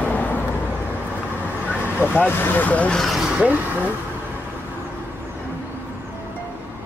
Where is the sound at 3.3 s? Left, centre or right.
Centre.